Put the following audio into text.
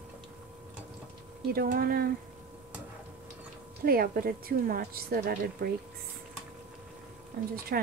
You don't want to play up with it too much so that it breaks. I'm just trying.